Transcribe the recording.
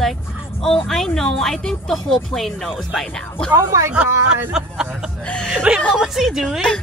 Like, oh, I know. I think the whole plane knows by now. Oh my god. Wait, what was he doing?